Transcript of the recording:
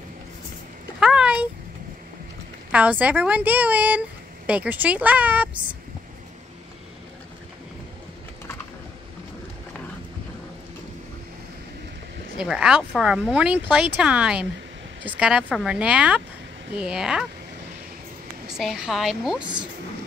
Hi. How's everyone doing? Baker Street Labs. They were out for our morning playtime. Just got up from her nap. Yeah. Say hi, Moose.